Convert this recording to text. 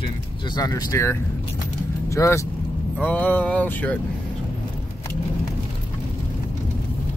Just understeer. Just, oh shit.